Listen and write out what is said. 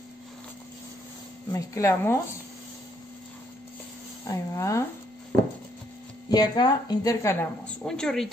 Mezclamos. Ahí va. Y acá intercalamos un chorrito.